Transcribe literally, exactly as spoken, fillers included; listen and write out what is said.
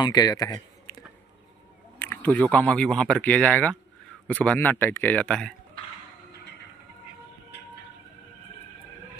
किया जाता है। तो जो काम अभी वहाँ पर किया जाएगा उसके बाद नट टाइट किया जाता है।